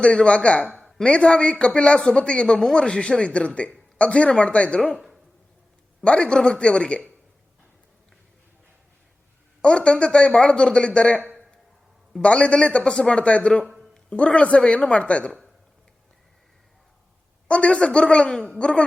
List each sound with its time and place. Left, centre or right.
0.0 s speech: left
0.8 s a sound: centre
1.0 s speech: left
6.1 s speech: centre
9.6 s speech: left
12.2 s speech: left
17.5 s speech: left